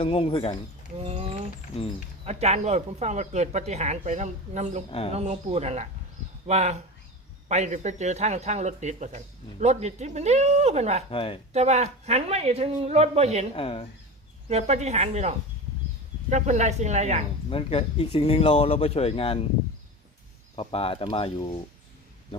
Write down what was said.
งงคือกัน อืม อืม อาจารย์ว่าผมฟังว่าเกิดปาฏิหาริย์ไปน้ำหลวง อ่า น้ำหลวงปู่นั่นแหละว่าไปเจอทางรถติดว่าซั่น อืม รถติดติดมันเดียวเพิ่นว่า ใช่ แต่ว่าหันมาอีกทีนึงรถบ่เห็น เออ เกิดปาฏิหาริย์พี่น้องก็เพิ่นหลายสิ่งหลายอย่าง มันก็อีกสิ่งหนึ่งเราไปช่วยงานพระป่าอาตมาอยู่น